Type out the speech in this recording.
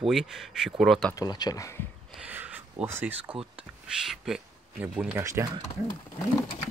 Pui și cu rotatul acela. O să-i scot și pe nebunii ăștia.